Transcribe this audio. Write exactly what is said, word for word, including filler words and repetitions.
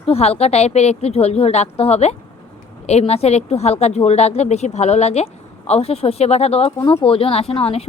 একটু হালকা টাইপের একটু ঝোল ঝোল রাখতে হবে। এই মাছের একটু হালকা ঝোল রাখলে বেশি ভালো লাগে। অবশ্য সর্ষে বাটা দেওয়ার কোনো প্রয়োজন আসে না অনেক।